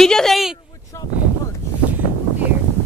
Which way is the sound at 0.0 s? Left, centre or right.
Centre.